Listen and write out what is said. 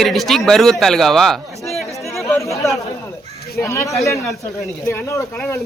District Bargur தாலுகாவா? கல்யாண நாள் சொல்றேன். அண்ணாவோட கல்யாண நாள்.